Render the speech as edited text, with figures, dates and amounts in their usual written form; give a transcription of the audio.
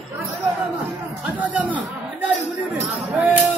அஸ்வத்தாமா, அஸ்வத்தாமா, எல்லாரும் குடிவிடு.